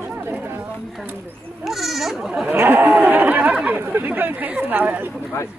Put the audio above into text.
They're going crazy now.